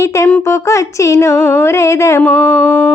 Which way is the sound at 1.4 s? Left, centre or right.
Left.